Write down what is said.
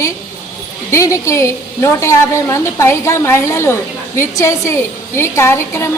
దీనికి 150 మంది పైగా మహిళలు విచ్చేసి ఈ కార్యక్రమం.